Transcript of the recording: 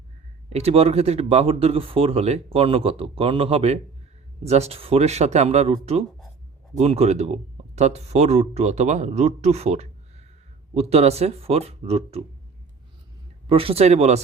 একটি বর্গক্ষেত্রের একটি বাহুর দৈর্ঘ্য 4 হলে কর্ণ কত? কর্ণ হবে জাস্ট ফোরের সাথে আমরা রুট টু গুণ করে দেব, অর্থাৎ 4 √2 অথবা √2 4। উত্তর আছে 4 √2। প্রশ্ন 4-এ বলা আছে।